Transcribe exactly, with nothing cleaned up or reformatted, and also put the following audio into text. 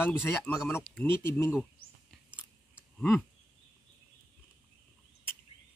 Ang Bisaya mga manok, native mango. Hmm.